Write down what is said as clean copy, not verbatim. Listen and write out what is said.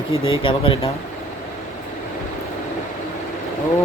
দেখি দেখি কেমন করে দাও। ও।